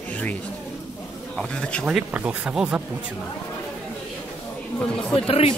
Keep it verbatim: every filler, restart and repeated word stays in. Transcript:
Жесть. А вот этот человек проголосовал за Путина. Вон находит рыбу.